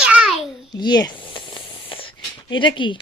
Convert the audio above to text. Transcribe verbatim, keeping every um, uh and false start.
Yes. এটা কি?